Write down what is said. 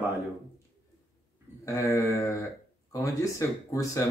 Como eu disse, o curso é